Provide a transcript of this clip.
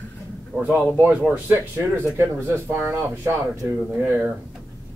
Of course, all the boys wore six shooters. They couldn't resist firing off a shot or two in the air.